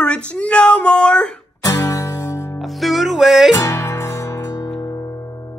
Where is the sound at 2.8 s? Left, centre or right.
Centre.